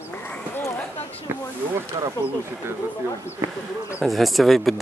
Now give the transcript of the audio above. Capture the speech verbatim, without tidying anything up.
О, так ще можна. І Оскара получите за съемку. Ось гостьовий будинок.